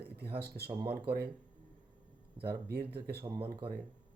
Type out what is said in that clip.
ইতিহাসকে সম্মান করে, যার বীরদেরকে সম্মান করে।